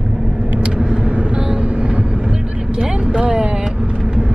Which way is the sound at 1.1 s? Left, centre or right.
Right.